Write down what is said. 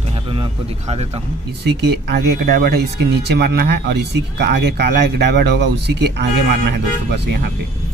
यहाँ पे मैं आपको दिखा देता हूँ, इसी के आगे एक डायोड है, इसके नीचे मारना है, और इसी के आगे काला एक डायोड होगा, उसी के आगे मारना है दोस्तों, बस यहाँ पे।